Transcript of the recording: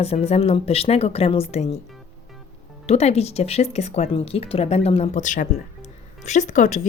Razem ze mną pysznego kremu z dyni. Tutaj widzicie wszystkie składniki, które będą nam potrzebne. Wszystko oczywiście.